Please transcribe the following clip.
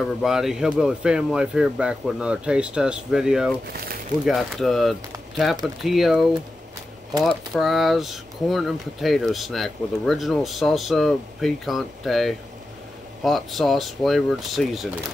Everybody, Hillbilly Fam Life here, back with another taste test video. We got the Tapatio hot fries, corn and potato snack with original salsa picante hot sauce flavored seasoning.